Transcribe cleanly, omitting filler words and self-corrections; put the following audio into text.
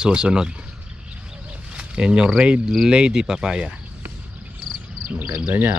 Susunod. Yan yung Red Lady Papaya. Ang ganda niya.